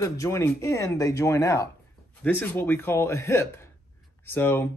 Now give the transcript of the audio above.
Of joining in, they join out. This is what we call a hip. So